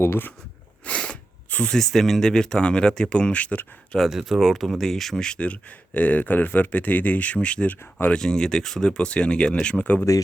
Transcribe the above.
Olur. Su sisteminde bir tamirat yapılmıştır. Radyatör hortumu değişmiştir. Kalorifer peteği değişmiştir. Aracın yedek su deposu yani genleşme kabı değişmiştir.